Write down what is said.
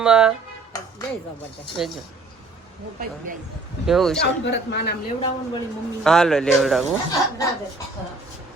માં બેજો. એવું છે. ભરત માનામ લેવડાવો ને વળી મમ્મી. હાલો, લેવડાવું.